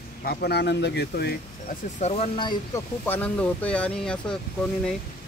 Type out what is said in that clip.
हा पण आनंद घेतोय. असे सर्वांना इतकं खूप आनंद होतोय आणि असं कोणी नाही.